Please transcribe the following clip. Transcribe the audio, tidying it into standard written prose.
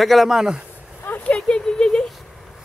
Saca la mano. Aquí, aquí, aquí, aquí.